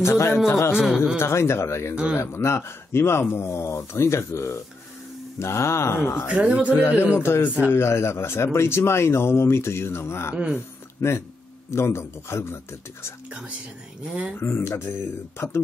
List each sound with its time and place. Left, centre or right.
0.0 s speech: left
0.7 s speech: centre
1.2 s speech: left
6.2 s speech: centre
7.2 s a man's voice: left
10.3 s speech: centre
11.0 s speech: left
14.4 s speech: left